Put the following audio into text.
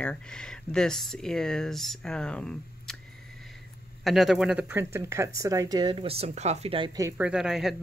This is another one of the print and cuts that I did with some coffee dye paper that I had